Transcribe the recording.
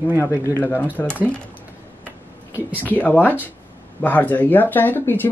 मैं यहाँ पे एक लीड लगा रहा हूँ इस तरह से कि इसकी आवाज़ बाहर जाएगी। आप चाहें तो पीछे।